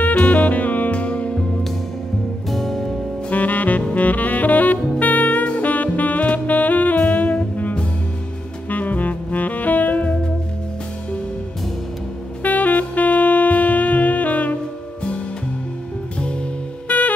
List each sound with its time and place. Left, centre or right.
0.2 s saxophone: left
2.5 s music: centre
3.3 s saxophone: left
12.4 s music: left
16.8 s music: left